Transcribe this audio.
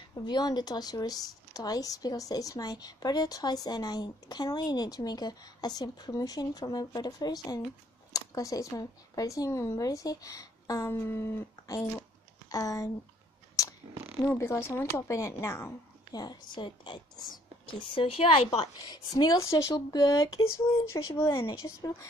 Review on the Toys R Us toys because that is my brother toys, and I kindly need to make a asking permission from my brother first, and because it's my brother's thing, birthday, no, because I want to open it now. Yeah, so that's okay. So here I bought Smiggle special bag. It's really stretchable and adjustable.